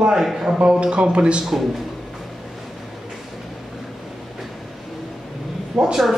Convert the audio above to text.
Like about company school? What's your